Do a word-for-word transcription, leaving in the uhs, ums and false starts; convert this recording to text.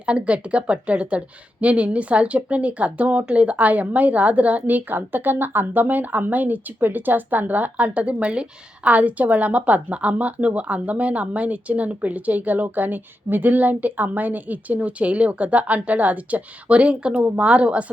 అని గట్టిగా పట్టాడుతాడు. నేను ఎన్నిసార్లు చెప్పినా నీకు అర్థం అవ్వట్లేదు, ఆ అమ్మాయి రాదురా, నీకు అంతకన్నా అందమైన అమ్మాయిని ఇచ్చి పెళ్లి చేస్తానురా అంటది మళ్ళీ ఆదిత్య వాళ్ళ అమ్మ పద్మ. అమ్మ నువ్వు అందమైన అమ్మాయిని ఇచ్చి నన్ను పెళ్లి చేయగలవు, కానీ మిథున్ లాంటి అమ్మాయిని ఇచ్చి నువ్వు చేయలేవు కదా అంటాడు ఆదిత్య. ఒరే ఇంక నువ్వు మారు అసలు.